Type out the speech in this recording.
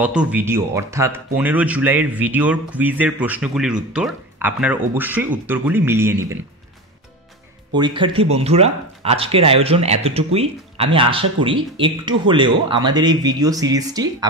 গত ভিডিও অর্থাৎ 15 জুলাইয়ের ভিডিওর কুইজের প্রশ্নগুলির উত্তর। আপনারা অবশ্যই উত্তরগুলি মিলিয়ে নেবেন। পরীক্ষার্থী বন্ধুরা, আজকের আয়োজন এতটুকুই। আমি আশা করি একটু হলেও আমাদের এই ভিডিও সিরিজটি।